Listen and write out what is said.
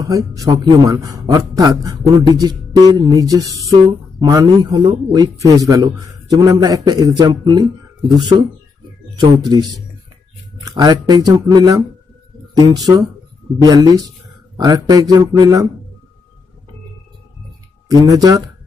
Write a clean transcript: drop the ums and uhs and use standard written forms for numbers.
হয় স্বকীয় মান, অর্থাৎ কোনো ডিজিটের নিজস্ব মানই হলো ওই ফেস ভ্যালু। যেমন আমরা একটা এক্সাম্পল নিই 234, আর একটা এক্সাম্পল নিলাম 342, আর একটা এক্সাম্পল নিলাম 3000।